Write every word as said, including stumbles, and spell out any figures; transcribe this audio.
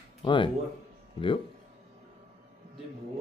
Olha, Boa. Viu? De boa.